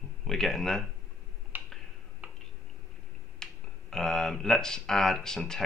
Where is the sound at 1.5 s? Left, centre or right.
Right.